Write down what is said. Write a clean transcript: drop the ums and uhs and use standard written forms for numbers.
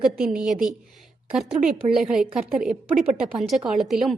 உலகத்தின் நியதி. கர்த்தருடைய பிள்ளைகளை கர்த்தர் எப்படிப்பட்ட பஞ்ச காலத்திலும்.